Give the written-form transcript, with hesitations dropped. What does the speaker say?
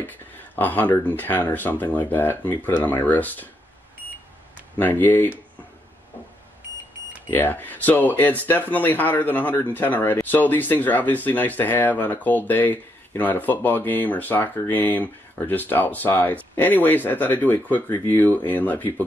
110 or something like that. Let me put it on my wrist. 98. Yeah, so it's definitely hotter than 110 already. So these things are obviously nice to have on a cold day, you know, at a football game or soccer game or just outside. Anyways, I thought I'd do a quick review and let people